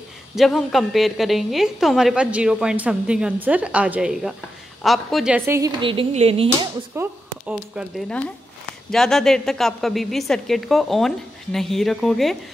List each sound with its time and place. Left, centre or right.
0.4 s a woman's voice: centre; by 6.7 s right
7.0 s a woman's voice: centre